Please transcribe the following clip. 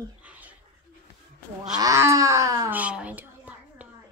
Wow.